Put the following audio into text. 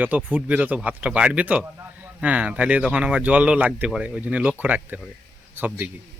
যত ফুটবে তত ভাতটা বাড়বে তো, হ্যাঁ, তাহলে তখন আবার জলও লাগতে পারে, ওই জন্য লক্ষ্য রাখতে হবে সব দিকে।